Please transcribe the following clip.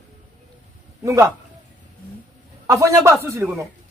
Nunga. A fɔ ɲagba su sili kɔnɔ.